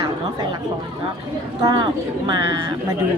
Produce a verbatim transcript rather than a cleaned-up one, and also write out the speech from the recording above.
เนาะแฟนละครก็ก็มามาดู